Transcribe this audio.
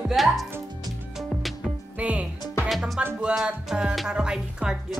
Juga nih, kayak tempat buat taruh ID card gitu.